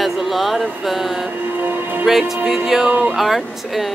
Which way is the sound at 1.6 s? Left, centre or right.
Right.